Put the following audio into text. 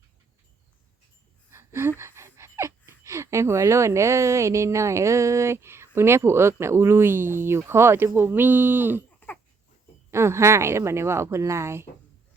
ไอ้หัวโล้นเอ้ย เณรน้อยเอ้ย เบิ่งแน่ผู้เอิกน่ะ อุลุยอยู่ คอจะบ่มี เออ หายแล้วบัดนี้เว้าเพิ่นหลาย